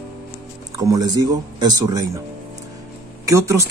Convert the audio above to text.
Como les digo, es su reino. ¿Qué otros